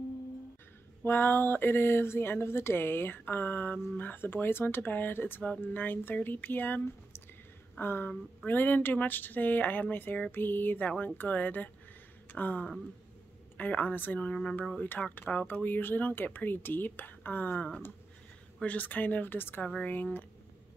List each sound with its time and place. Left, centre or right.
1.0 s speech: left
12.3 s a sound: left
13.6 s speech: centre